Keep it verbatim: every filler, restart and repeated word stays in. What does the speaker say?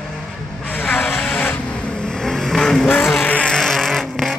(no speech)